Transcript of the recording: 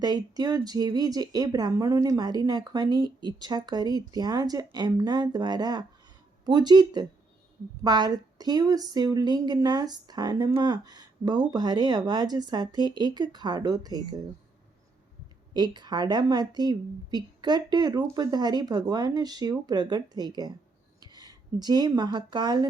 દૈત્યો જેવી જ એ બ્રાહ્મણોને મારી નાખવાની ઈચ્છા કરી ત્યાં જ એમના દ્વારા પૂજિત પાર્થિવ શિવલિંગના સ્થાનમાં બહુ ભારે અવાજ સાથે એક ખાડો થઈ ગયો. એ ખાડામાંથી વિકટ રૂપધારી ભગવાન શિવ પ્રગટ થઈ ગયા, જે મહાકાલ.